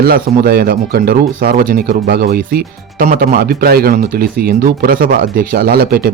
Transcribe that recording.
ಎಲ್ಲ ಸಮುದಾಯದ ಮುಖಂಡರು, ಸಾರ್ವಜನಿಕರು ಭಾಗವಹಿಸಿ ತಮ್ಮ ತಮ್ಮ ಅಭಿಪ್ರಾಯಗಳನ್ನು ತಿಳಿಸಿ ಎಂದು ಪುರಸಭಾ ಅಧ್ಯಕ್ಷ ಲಾಲಪೇಟೆ.